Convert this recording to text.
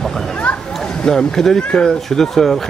نعم، كذلك شهدت.